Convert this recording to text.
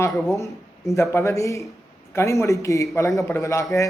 இந்த பதவி கனிமொழிக்கு வழங்கப்படுவதாக.